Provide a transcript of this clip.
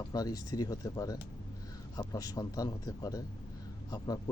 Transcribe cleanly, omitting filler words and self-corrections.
আপনার স্ত্রী হতে পারে, আপনার সন্তান হতে পারে, আপনার।